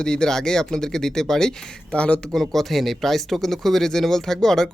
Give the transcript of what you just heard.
যদি ঈদের আগেই আপনাদেরকে দিতে পারি তাহলে তো কোনো কথাই নেই। প্রাইসটাও কিন্তু খুবই রিজনেবল থাকবে। অর্ডার।